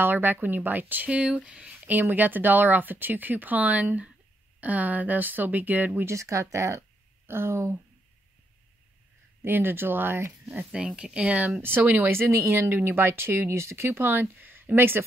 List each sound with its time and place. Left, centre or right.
0.0 s speech: right
1.0 s speech: right
6.0 s speech: right
7.2 s speech: right
9.4 s speech: right
10.8 s speech: centre
11.6 s speech: right
12.1 s speech: right